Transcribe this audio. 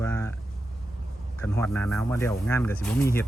ว่าคันฮอดหน้าหนาวมาแล้วงานก็สิบ่มีเฮ็ด